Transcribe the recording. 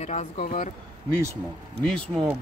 Razgovor. Nismo.